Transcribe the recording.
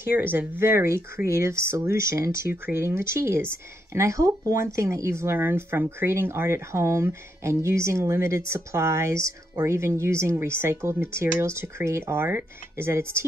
Here is a very creative solution to creating the cheese. And I hope one thing that you've learned from creating art at home and using limited supplies or even using recycled materials to create art is that it's